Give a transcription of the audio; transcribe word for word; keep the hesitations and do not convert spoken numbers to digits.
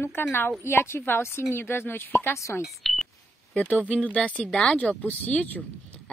No canal e ativar o sininho das notificações. Eu tô vindo da cidade, ó, pro sítio.